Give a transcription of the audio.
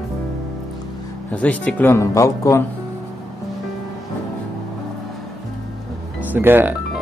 Застекленный балкон.